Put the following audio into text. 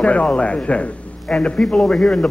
Said all that, sir. And the people over here in the